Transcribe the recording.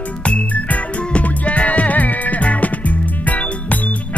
Ooh, yeah.